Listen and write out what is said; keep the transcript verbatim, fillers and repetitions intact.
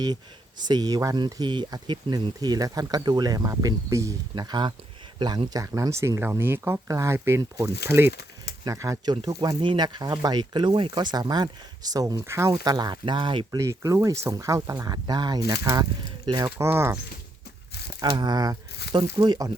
สี่วันทีอาทิตย์หนึ่งที และท่านก็ดูแลมาเป็นปีนะคะ หลังจากนั้นสิ่งเหล่านี้ก็กลายเป็นผลผลิตนะคะ จนทุกวันนี้นะคะ ใบกล้วยก็สามารถส่งเข้าตลาดได้ ปลีกล้วยส่งเข้าตลาดได้นะคะ แล้วก็ ต้นกล้วยอ่